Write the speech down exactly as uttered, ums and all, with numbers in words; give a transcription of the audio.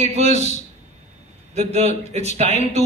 It was the, the it's time to.